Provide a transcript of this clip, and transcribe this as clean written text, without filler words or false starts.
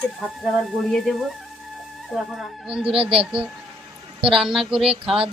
ভাতটা আবার গড়িয়ে দেবো। তো এখন বন্ধুরা দেখো, তো রান্না করে খাওয়া।